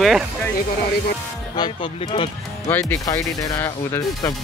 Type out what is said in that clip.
एक और, एक और। भाई पब्लिक भाई दिखाई नहीं दे रहा है उधर से सब।